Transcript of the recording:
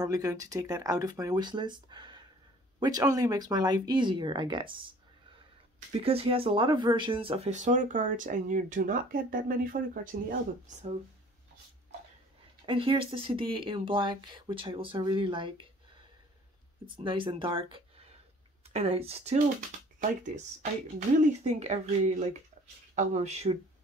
Probably going to take that out of my wish list, which only makes my life easier, I guess. Because he has a lot of versions of his photocards and you do not get that many photocards in the album, so. And here's the CD in black, which I also really like. It's nice and dark. And I still like this. I really think every album should